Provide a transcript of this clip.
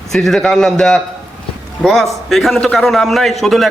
চিঠিতে কার নাম দেখ। বস, এখানে তো কারো নাম নাই, শুধু।